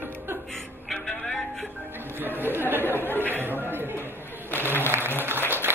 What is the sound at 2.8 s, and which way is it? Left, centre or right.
Chatter, left.